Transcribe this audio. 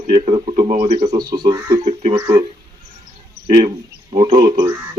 एखाद्या कुटुंबामध्ये कसं सुसंस्कृत व्यक्तिमत्व हे मोठं होतं.